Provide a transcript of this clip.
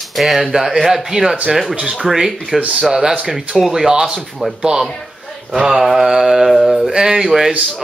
And it had peanuts in it, which is great because that's going to be totally awesome for my bum. Anyways,